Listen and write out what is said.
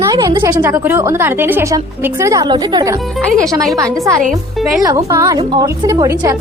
നന്നായി വെന്ത ശേഷം ചക്കക്കുരു ഒന്ന് തണുത്തതിന് ശേഷം മിക്സിയുടെ ജാറിലോട്ട് ഇട്ട് കൊടുക്കണം. അതിനുശേഷം അതിൽ പഞ്ചസാരയും വെള്ളവും പാലും ഹോർലിക്സിന്റെ പൊടിയും ചേർത്ത്.